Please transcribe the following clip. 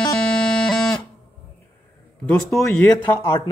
दोस्तों ये था 8।